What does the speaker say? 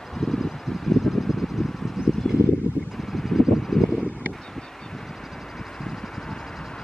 (no speech)